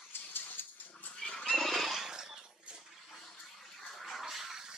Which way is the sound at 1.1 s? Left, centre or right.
Left.